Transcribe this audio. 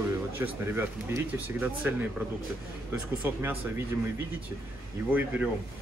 Вот честно, ребят, берите всегда цельные продукты. То есть кусок мяса видимый видите, его и берем.